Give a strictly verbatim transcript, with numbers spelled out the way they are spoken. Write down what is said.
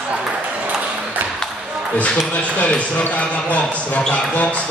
Jest numer cztery, Sroka Adam Bąk, Sroka Bąk.